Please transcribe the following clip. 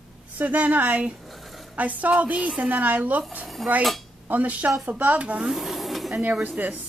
So then I saw these, and then I looked right on the shelf above them, and there was this.